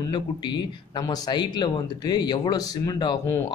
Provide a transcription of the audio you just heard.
முன்னக்கூட்டி நம்ம சைட்டில் வந்துட்டு எவ்வளோ சிமெண்ட் ஆகும்.